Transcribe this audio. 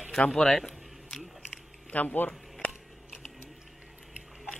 Campur aja. Campur.